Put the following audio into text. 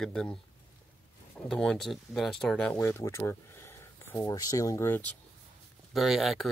Than the ones that I started out with, which were for ceiling grids. Very accurate.